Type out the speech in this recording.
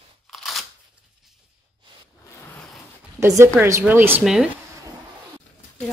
The zipper is really smooth. It